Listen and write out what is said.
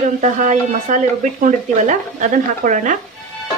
ಅಂತಹ ಈ ಮಸಾಲೆ ರುಬ್ಬಿಟ್ಕೊಂಡಿರ್ತೀವಲ್ಲ, ಅದನ್ನು ಹಾಕ್ಕೊಳ್ಳೋಣ.